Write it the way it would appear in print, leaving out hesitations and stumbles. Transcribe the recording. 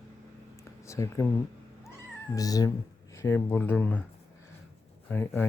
Sakın bize bir şey buldurma. Ay ay.